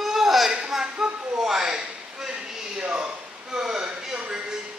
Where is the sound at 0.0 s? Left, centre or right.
Centre.